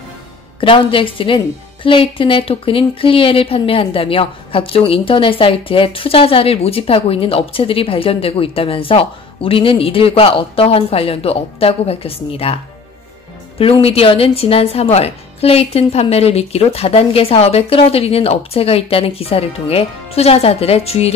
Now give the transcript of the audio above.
그라운드X는 클레이튼의 토큰인 클리엘을 판매한다며 각종 인터넷 사이트에 투자자를 모집하고 있는 업체들이 발견되고 있다면서 우리는 이들과 어떠한 관련도 없다고 밝혔습니다. 블록미디어는 지난 3월 클레이튼 판매를 미끼로 다단계 사업에 끌어들이는 업체가 있다는 기사를 통해 투자자들의 주의를